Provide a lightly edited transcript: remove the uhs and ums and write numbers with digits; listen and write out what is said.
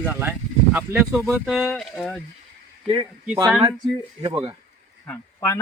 झालाय. आपल्यासोबत ते किसान पानाची हे बघा. हा, पाना.